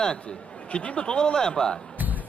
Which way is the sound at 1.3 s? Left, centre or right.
Centre.